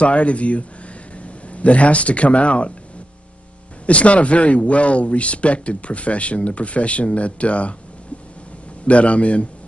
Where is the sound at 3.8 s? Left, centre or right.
Left.